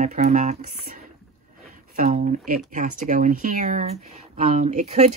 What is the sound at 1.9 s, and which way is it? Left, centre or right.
Speech, right.